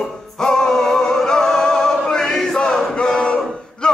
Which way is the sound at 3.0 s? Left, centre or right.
Left.